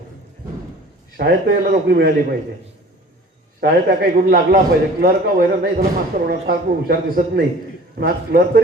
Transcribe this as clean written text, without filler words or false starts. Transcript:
शाळेत याला नोकरी मिळाली पाहिजे, शाळेत काही करून लागला पाहिजे. क्लर्क का वगैरे नाही, त्याला मास्तर होणार, फार हुशार दिसत नाही, पण हा क्लर्क तरी.